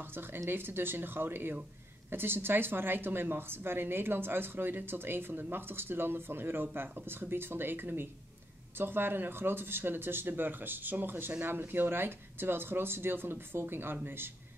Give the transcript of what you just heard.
En leefde dus in de Gouden Eeuw. Het is een tijd van rijkdom en macht, waarin Nederland uitgroeide tot een van de machtigste landen van Europa op het gebied van de economie. Toch waren er grote verschillen tussen de burgers. Sommigen zijn namelijk heel rijk, terwijl het grootste deel van de bevolking arm is.